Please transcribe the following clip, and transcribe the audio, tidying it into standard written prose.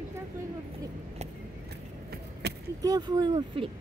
Be careful, you will flip. Be careful, you will flip.